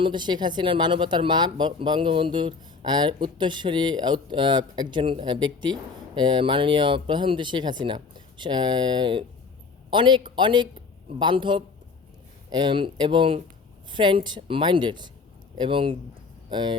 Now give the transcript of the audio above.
শেখ হাসিনার মানবতার মা, বঙ্গবন্ধুর উত্তরসূরি একজন ব্যক্তি মাননীয় প্রধানমন্ত্রী শেখ হাসিনা অনেক অনেক বান্ধব এবং ফ্রেন্ড মাইন্ডেড এবং।